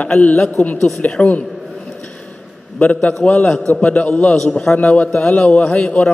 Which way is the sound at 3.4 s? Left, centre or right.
Centre.